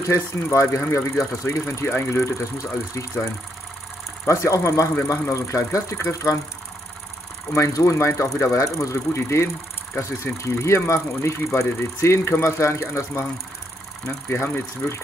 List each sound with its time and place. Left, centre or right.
0.0 s speech: left
4.3 s speech: left
7.5 s speech: left
14.3 s speech: left